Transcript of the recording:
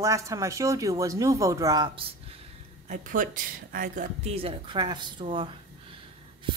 Last time I showed you was Nuvo Drops. I got these at a craft store.